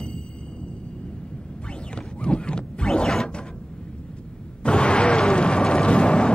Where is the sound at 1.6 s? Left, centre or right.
Centre.